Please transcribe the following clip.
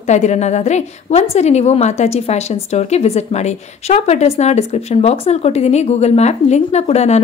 ಇದ್ದೀರನ್ನೋದಾದ್ರೆ ಒಂದ್ಸರಿ ನೀವು Mataji fashion ಸ್ಟೋರ್ಗೆ visit ಮಾಡಿ. ಶಾಪ್ ಅಡ್ರೆಸ್ನ ಡಿಸ್ಕ್ರಿಪ್ಷನ್ ಬಾಕ್ಸ್ನಲ್ಲಿ ಕೊಟ್ಟಿದ್ದೀನಿ. ಗೂಗಲ್ ಮ್ಯಾಪ್ ಲಿಂಕ್ನ ಕೂಡ ನಾನು.